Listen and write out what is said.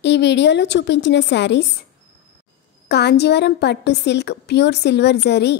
ఈ వీడియోలో చూపించిన శారీస్ కాంజీవరం పట్టు silk pure silver zari.